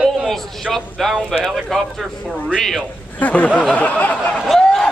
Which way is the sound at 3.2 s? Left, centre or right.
Centre.